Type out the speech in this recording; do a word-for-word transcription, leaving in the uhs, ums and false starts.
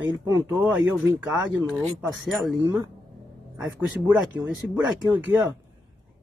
Aí ele pontou, aí eu vim cá de novo, passei a lima. Aí ficou esse buraquinho. Esse buraquinho aqui, ó.